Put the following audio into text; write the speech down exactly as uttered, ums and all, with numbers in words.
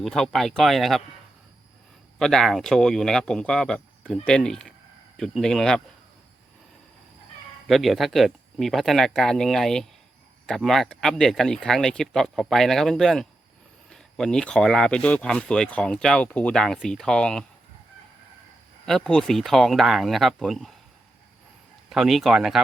เท่าปลายก้อยนะครับ ก็ด่างโชว์อยู่นะครับ ผมก็แบบตื่นเต้นอีกจุดหนึ่งนะครับ แล้วเดี๋ยวถ้าเกิดมีพัฒนาการยังไง กลับมาอัปเดตกันอีกครั้งในคลิปต่อไปนะครับเพื่อนๆ วันนี้ขอลาไปด้วยความสวยของเจ้าภูด่างสีทอง เออภูสีทองด่างนะครับผม เท่านี้ก่อนนะครับ